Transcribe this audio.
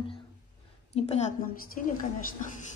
В непонятном стиле, конечно.